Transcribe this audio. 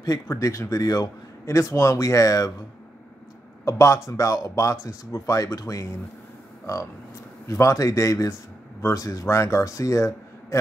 Pick prediction video. In this one, we have a boxing bout, a boxing super fight between Gervonta Davis versus Ryan Garcia.